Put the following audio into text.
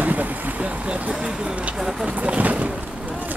C'est à côté de. C'est à la place de la.